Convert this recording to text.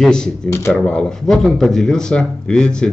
10 интервалов. Вот он поделился, видите,